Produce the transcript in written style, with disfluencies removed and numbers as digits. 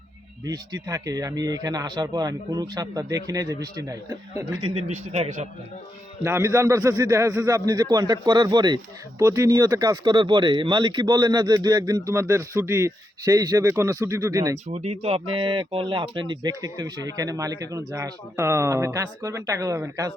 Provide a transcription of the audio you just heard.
বৃষ্টি থাকে। আমি এখানে আসার পর আমি কোনো সপ্তাহ দেখি নাই যে বৃষ্টি নাই, 2-3 দিন বৃষ্টি থাকে সপ্তাহে। না, আমি জানবার চাচ্ছি, দেখা যাচ্ছে যে আপনি যে কন্ট্যাক্ট করার পরে প্রতিনিয়ত কাজ করার পরে মালিক কি বলে না যে দু একদিন তোমাদের ছুটি, সেই হিসেবে কোনো ছুটি টুটি নেই? না, ছুটি তো আপনি করলে আপনার ব্যক্তিগত বিষয়, এখানে মালিকের কোনো যা আসে না। আপনি কাজ করবেন টাকা পাবেন, কাজ।